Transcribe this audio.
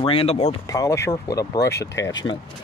Random orbit polisher with a brush attachment.